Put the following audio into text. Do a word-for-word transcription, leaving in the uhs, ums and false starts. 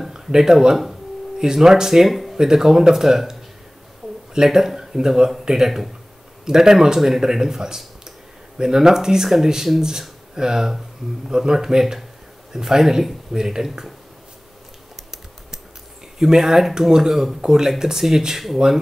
Data one is not same with the count of the letter in the data two. That time also we need to return false. When none of these conditions uh, are not met, then finally we return true. You may add two more uh, code like that, C H one.